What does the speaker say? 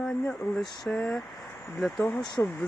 Лише для того, щоб